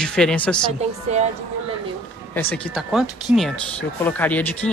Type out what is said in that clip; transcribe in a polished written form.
Diferença sim. Tem que ser a de 1000 ml. Essa aqui tá quanto? 500. Eu colocaria de 500.